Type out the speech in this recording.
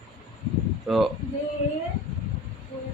তো।